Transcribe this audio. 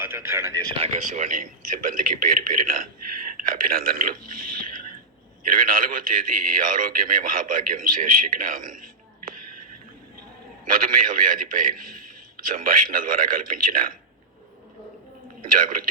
పాత్రధారణ చేసిన ఆకాశవాణి సిబ్బందికి పేరు పేరున అభినందనలు. 24వ తేదీ ఆరోగ్యమే మహాభాగ్యం శీర్షికన మధుమేహ వ్యాధిపై సంభాషణ ద్వారా కల్పించిన జాగృతి.